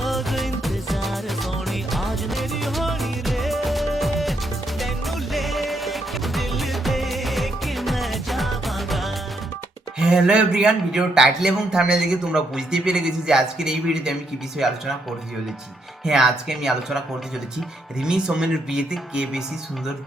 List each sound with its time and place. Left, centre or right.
0.0 s music: centre
10.0 s speech: right; by 14.8 s centre
16.0 s speech: centre
18.0 s speech: right